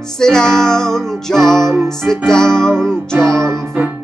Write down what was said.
Sit down, John, sit down, John, for